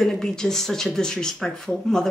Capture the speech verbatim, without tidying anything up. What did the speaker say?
Gonna be just such a disrespectful mother.